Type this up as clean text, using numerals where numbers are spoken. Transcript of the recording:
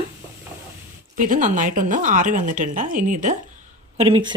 അപ്പോൾ ഇത് നന്നായിട്ടൊന്ന് ആറി വന്നിട്ടുണ്ട്. ഇനി ഇത് ഒരു മിക്സിയുടെ